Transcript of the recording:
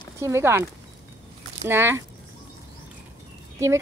ชิมไว้ก่อน นะ จิ้มไว้